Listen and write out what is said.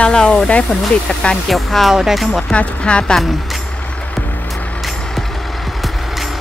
เราได้ผลผลิตจากการเกี่ยวข้าวได้ทั้งหมด 5.5 ตัน